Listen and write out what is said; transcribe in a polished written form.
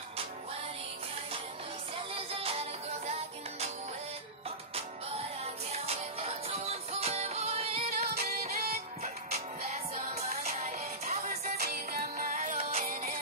When he came in, he said there's a lot of girls I can do it, but I can't with them. I'm doing forever in a minute. That summer night, Papa says he got Milo in it.